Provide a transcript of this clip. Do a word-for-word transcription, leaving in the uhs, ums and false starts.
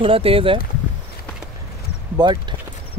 थोड़ा तेज़ है, बट।